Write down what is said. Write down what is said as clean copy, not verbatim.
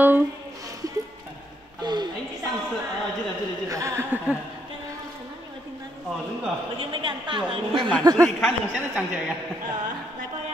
哎，上次啊，记得记得记得。刚刚我从那里我听到。哦，真的。我就没敢打了。我没满足你看，我现在想起来了。来包。